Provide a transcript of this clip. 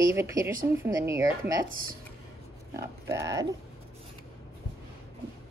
David Peterson from the New York Mets. Not bad.